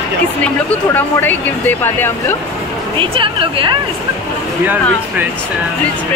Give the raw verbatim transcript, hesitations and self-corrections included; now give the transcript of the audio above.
किसने हम लोग तो थोड़ा मोड़ा ही गिफ्ट दे पाते हैं हम लोग। रिच हम लोग यार इसमें। We are rich friends. Rich.